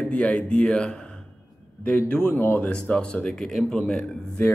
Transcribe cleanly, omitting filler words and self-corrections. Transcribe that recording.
The idea, they're doing all this stuff so they can implement their